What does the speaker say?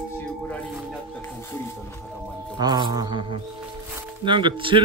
チューブラリンになったコンクリートの塊とか。ああ、なんかチェル